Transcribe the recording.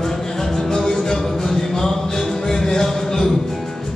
And you had to blow his cover 'cause your mom didn't really have a clue.